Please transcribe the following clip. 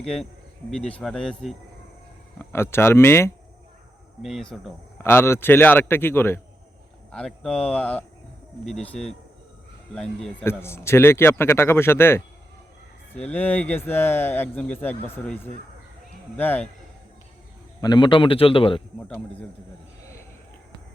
বিদেশ পাঠাইছি। আচ্ছা, আর মেয়ে? মেয়ে ছোট। আর ছেলে আরেকটা কি করে? আরেকটা বিদেশে লাইন দিয়ে চালানো। ছেলে কি আপনাকে টাকা পয়সা দেয়? ছেলে গেছে, একজন গেছে, এক বছর হয়েছে, দেয়। মানে মোটামুটি চলতে পারে? মোটামুটি চলতে পারে।